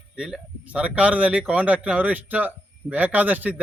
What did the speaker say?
ಇಲ್ಲಿ ಸರ್ಕಾರದಲ್ಲಿ ಕಾಂಟ್ರಾಕ್ಟ್ನವರು ಇಷ್ಟ ಬೇಕಾದಷ್ಟಿದ್ದಾರೆ.